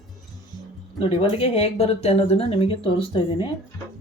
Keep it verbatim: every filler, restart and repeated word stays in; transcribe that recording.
ನೋಡಿ, ಹೊಲಿಗೆ ಹೇಗೆ ಬರುತ್ತೆ ಅನ್ನೋದನ್ನು ನಿಮಗೆ ತೋರಿಸ್ತಾ ಇದ್ದೀನಿ.